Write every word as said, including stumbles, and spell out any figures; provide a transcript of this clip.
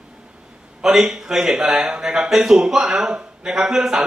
ตอนนี้เคยเห็นมาแล้วนะครับเป็นศูนย์ก็เอานะครับเพื่อรักษา